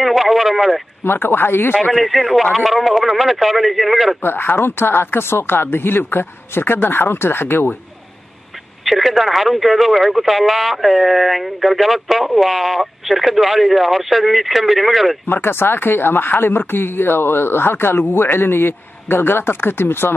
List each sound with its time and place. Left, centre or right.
0.0 s a sound: centre
1.0 s speech: left
2.0 s speech: centre
4.2 s speech: left
8.8 s speech: centre
15.2 s speech: left